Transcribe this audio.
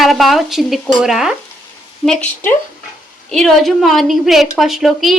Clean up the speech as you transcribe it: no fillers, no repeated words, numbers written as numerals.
చాలా బాగా వచ్చింది కూర. నెక్స్ట్ ఈరోజు మార్నింగ్ బ్రేక్ఫాస్ట్లోకి.